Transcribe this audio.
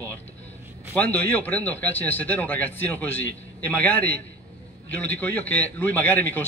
Quando io prendo calci nel sedere un ragazzino così e magari glielo dico io che lui magari mi